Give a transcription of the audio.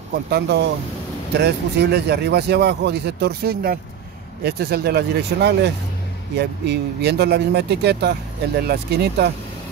Contando tres fusibles de arriba hacia abajo, dice Turn Signal. Este es el de las direccionales y viendo la misma etiqueta, el de la esquinita.